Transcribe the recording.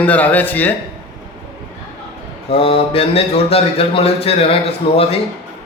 અંદર આવ્યા છીએ. બેનને જોરદાર રિઝલ્ટ મળ્યું છે રેનાટસ નોવાથી.